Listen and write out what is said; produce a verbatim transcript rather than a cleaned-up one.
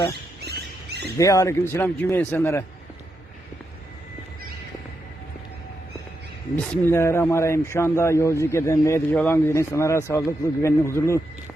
Ve aleykümselam cümle insanlara. Bismillahirrahmanirrahim. Şu anda yolculuk eden ve edici olan güzel insanlara sağlıklı, güvenli, huzurlu.